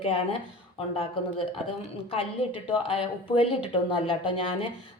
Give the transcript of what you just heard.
ഒക്കെയാണ് ഉണ്ടാക്കുന്നത്. അതും കല്ലിട്ടിട്ടോ ഉപ്പ് കല്ലിട്ടിട്ടൊന്നും അല്ല കേട്ടോ. ഞാൻ.